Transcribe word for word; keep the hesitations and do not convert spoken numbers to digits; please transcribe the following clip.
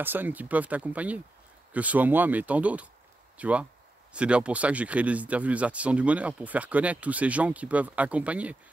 Personnes qui peuvent t'accompagner, que ce soit moi, mais tant d'autres, tu vois. C'est d'ailleurs pour ça que j'ai créé les interviews des artisans du bonheur, pour faire connaître tous ces gens qui peuvent accompagner.